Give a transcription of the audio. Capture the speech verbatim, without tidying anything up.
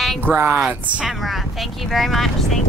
And Grant's camera. Thank you very much. Thank